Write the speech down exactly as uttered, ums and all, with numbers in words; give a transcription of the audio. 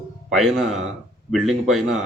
పైన బిల్డింగ్ పైన.